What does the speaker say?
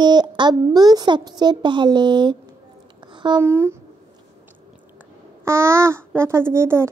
अब सबसे पहले हम मैं फंस गई इधर।